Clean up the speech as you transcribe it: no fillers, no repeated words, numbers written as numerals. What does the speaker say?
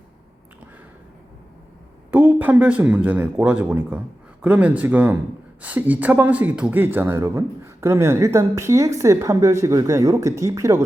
또 판별식 문제네. 꼬라지 보니까. 그러면 지금 2차 방식이 두 개 있잖아요, 여러분. 그러면 일단 px의 판별식을 그냥 이렇게 dp라고.